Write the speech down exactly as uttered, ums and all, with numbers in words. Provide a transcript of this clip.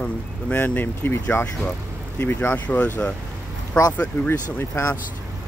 From a man named T B Joshua. T B Joshua is a prophet who recently passed.